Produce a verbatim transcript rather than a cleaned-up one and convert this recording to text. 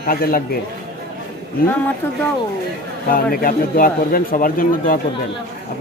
কাজে লাগবে। হুম? আমার তো দাও। হ্যাঁ, নাকি আপনি দোয়া করবেন, সবার জন্য দোয়া করবেন।